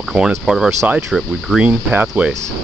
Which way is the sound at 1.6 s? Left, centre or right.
Centre.